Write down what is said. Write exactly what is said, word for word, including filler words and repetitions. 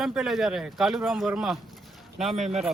पे ले जा रहे हैं। कालू राम वर्मा नाम है मेरा।